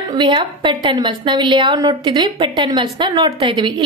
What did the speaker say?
We have pet animals. ನಾವಿಲ್ಲಿ ಯಾವ ನೋಡ್ತಿದ್ವಿ? ಪೆಟ್ ಅನಿಮಲ್ಸ್ ನ ನೋಡ್ತಾ ಇದೀವಿ.